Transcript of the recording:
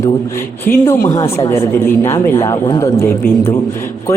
ಹಿಂದೂ ಮಹಾಸಾಗರದಲ್ಲಿ ನಾವೆಲ್ಲ ಒಂದೊಂದೇ ಬಿಂದು.